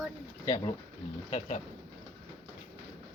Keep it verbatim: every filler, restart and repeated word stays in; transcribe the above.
แซ่บบ่ลูกอืมแซ่บแซ่บ.